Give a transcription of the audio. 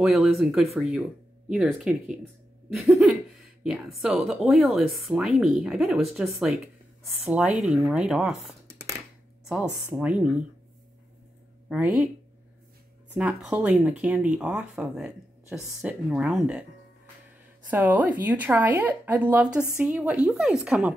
Oil isn't good for you. Either is candy canes. Yeah, so the oil is slimy. I bet it was just like sliding right off. It's all slimy, right? It's not pulling the candy off of it, just sitting around it. So if you try it, I'd love to see what you guys come up